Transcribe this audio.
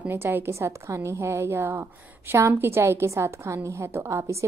आपने चाय के साथ खानी है या शाम की चाय के साथ खानी है तो आप इसे।